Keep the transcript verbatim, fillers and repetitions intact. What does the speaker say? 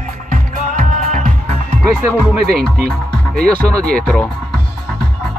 Questo è volume venti e io sono dietro.